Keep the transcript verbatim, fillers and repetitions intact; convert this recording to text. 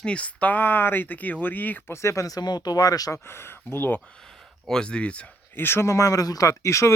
Старий такий горіх, посипаний самого товариша було. Ось дивіться. І що ми маємо результат? І що ви